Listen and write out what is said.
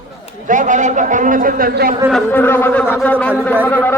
ज्या गाड्या आता पळून येतील त्यांच्या आपल्या लकी ड्रॉ मध्ये. खाली.